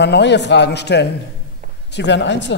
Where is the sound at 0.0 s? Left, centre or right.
Left.